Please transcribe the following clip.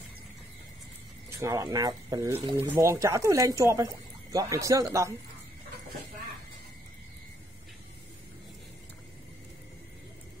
ឆ្ងល់អត់ណាមងចោលទៅលែងជាប់ហើយជាប់ទៅខ្ជិលទៅដោះ។